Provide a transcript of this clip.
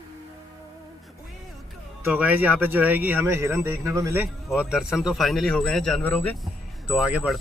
तो गाइस यहाँ पे जो है कि हमें हिरन देखने को मिले और दर्शन तो फाइनली हो गए हैं जानवरों के। तो आगे बढ़।